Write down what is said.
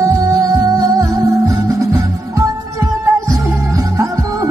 언제 다시 가보.